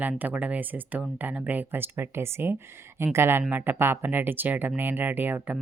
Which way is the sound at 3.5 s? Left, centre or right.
Right.